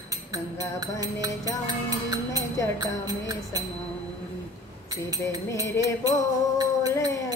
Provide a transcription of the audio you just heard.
गंगा बने जाऊंगी मैं जटा में समाऊंगी, शिव मेरे बोले।